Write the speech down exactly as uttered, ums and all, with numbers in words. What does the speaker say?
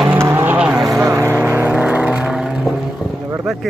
Ahí está. La verdad que